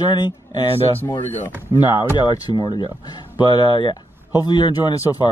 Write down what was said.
Journey, and 6 more to go. Nah, we got like 2 more to go. But yeah, hopefully you're enjoying it so far.